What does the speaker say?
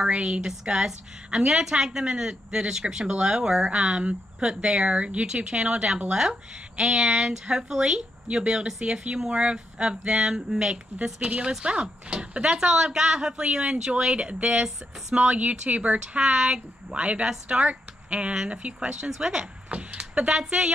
Already discussed. I'm going to tag them in the description below, or put their YouTube channel down below, and hopefully you'll be able to see a few more of them make this video as well. But that's all I've got. Hopefully you enjoyed this small YouTuber tag, why did I start, and a few questions with it. But that's it,